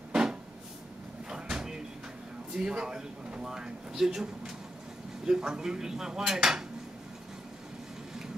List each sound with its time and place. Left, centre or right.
0.1 s cupboard open or close: centre
1.3 s vehicle: centre
2.5 s speech: centre
5.2 s dishes: centre